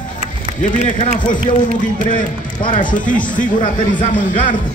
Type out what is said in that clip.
E bine că n-am fost eu unul dintre parașutiști, sigur aterizam în gard.